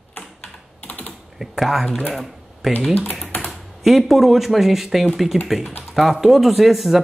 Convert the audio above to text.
Recarga Pay. E por último a gente tem o PicPay, tá? Todos esses